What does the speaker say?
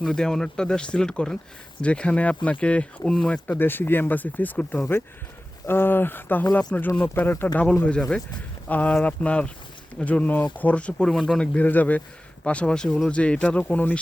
যদি এমন একটা দেশ সিলেক্ট করেন যেখানে আপনাকে অন্য একটা দেশে গিয়ে এম্বাসি ফেস করতে হবে, তাহলে আপনার জন্য প্যারাটা ডাবল হয়ে যাবে, আর আপনার জন্য খরচের পরিমাণটা অনেক বেড়ে যাবে। পাশাপাশি হলো যে এটারও কোনো